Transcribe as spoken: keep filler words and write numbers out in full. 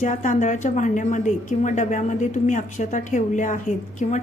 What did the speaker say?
ज्या तांदळाच्या भांड्यामध्ये किंवा डब्यामध्ये तुम्ही अक्षता ठेवल्या आहेत किंवा.